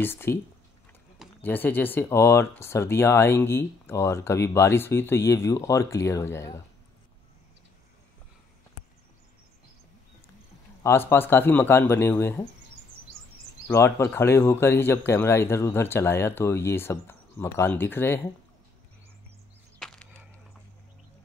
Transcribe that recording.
थी। जैसे जैसे और सर्दियां आएंगी और कभी बारिश हुई तो ये व्यू और क्लियर हो जाएगा। आसपास काफ़ी मकान बने हुए हैं। प्लॉट पर खड़े होकर ही जब कैमरा इधर उधर चलाया तो ये सब मकान दिख रहे हैं।